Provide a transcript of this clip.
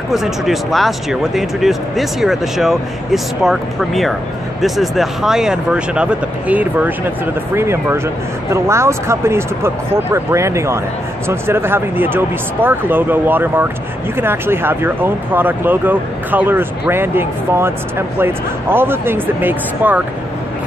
Was introduced last year. What they introduced this year at the show is Spark Premiere. This is the high-end version of it, the paid version instead of the freemium version, that allows companies to put corporate branding on it. So instead of having the Adobe Spark logo watermarked, you can actually have your own product logo, colors, branding, fonts, templates, all the things that make Spark